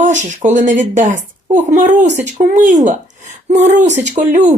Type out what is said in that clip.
Бачиш, коли не віддасть. Ох, Марусечко, мила, Марусечко, люба.